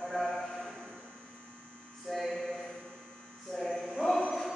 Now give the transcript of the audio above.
Up. Stay. Stay. Move.